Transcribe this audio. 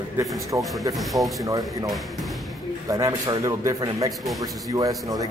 Different strokes for different folks. You know, dynamics are a little different in Mexico versus U.S. You know, they